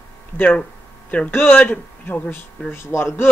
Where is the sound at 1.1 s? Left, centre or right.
Left.